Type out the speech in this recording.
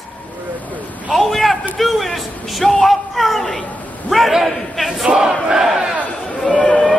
All we have to do is show up early, ready, and start fast.